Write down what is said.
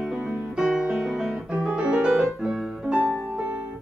(no speech)